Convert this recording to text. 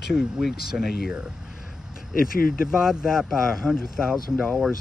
2 weeks in a year. If you divide that by $100,000,